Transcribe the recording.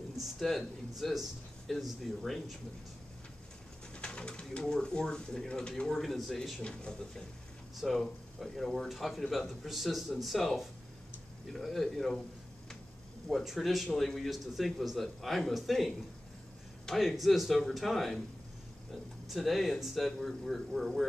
Instead exists is the arrangement, the organization of the thing. So, we're talking about the persistent self. What traditionally we used to think was that I'm a thing, I exist over time. And today, instead, we're aware.